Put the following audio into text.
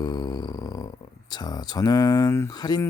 자, 저는 할인.